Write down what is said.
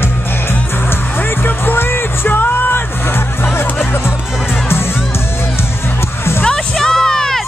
Make him bleed, Sean! Go, Sean!